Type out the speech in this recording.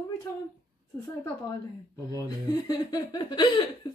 Every time. So say bye-bye, Liam. Bye-bye, Liam.